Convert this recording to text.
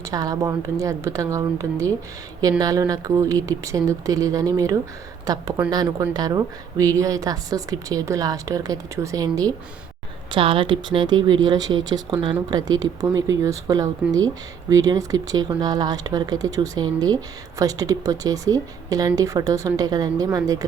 చాలా బాగుంటుంది, అద్భుతంగా ఉంటుంది. ఎన్నాళ్ళు నాకు ఈ టిప్స్ ఎందుకు తెలియదని మీరు తప్పకుండా అనుకుంటారు. వీడియో అయితే అస్సలు స్కిప్ చేయొద్దు, లాస్ట్ వరకు అయితే చూసేయండి. చాలా టిప్స్ని అయితే ఈ వీడియోలో షేర్ చేసుకున్నాను. ప్రతి టిప్పు మీకు యూస్ఫుల్ అవుతుంది. వీడియోని స్కిప్ చేయకుండా లాస్ట్ వరకు అయితే చూసేయండి. ఫస్ట్ టిప్ వచ్చేసి, ఇలాంటి ఫొటోస్ ఉంటాయి కదండి మన దగ్గర.